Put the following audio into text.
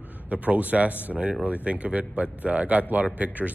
the process, and I didn't really think of it, but I got a lot of pictures.